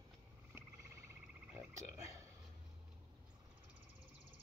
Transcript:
That.